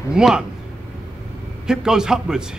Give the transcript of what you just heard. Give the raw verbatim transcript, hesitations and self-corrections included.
One. Hip goes upwards.